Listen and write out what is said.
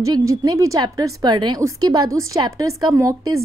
जितने भी चैप्टर्स पढ़ रहे हैं उसके बाद उस चैप्टर्स का मॉक टेस्ट।